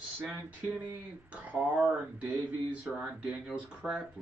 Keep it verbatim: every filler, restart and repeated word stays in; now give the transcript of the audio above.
Santini, Carr, and Davies are on Daniel's crap.